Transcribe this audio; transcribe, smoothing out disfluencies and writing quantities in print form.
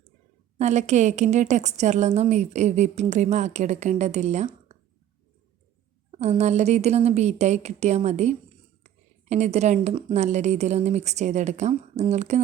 നല്ല കേക്കിന്റെ ടെക്സ്ചറിലൊന്നും whipping cream ആക്കിയെടുക്കേണ്ടതില്ല. നല്ല രീതിയിലൊന്ന് ബീറ്റായി കിട്ടിയാൽ മതി. ഇനി ഇത് രണ്ടും നല്ല രീതിയിലൊന്ന് മിക്സ് ചെയ്തെടുക്കാം. നിങ്ങൾക്ക്.